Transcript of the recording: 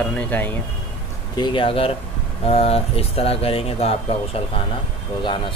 करने चाहिए, ठीक है। अगर इस तरह करेंगे तो आपका गुसलखाना रोज़ाना।